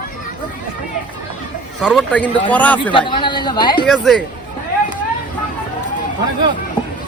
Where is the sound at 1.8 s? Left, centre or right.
Centre.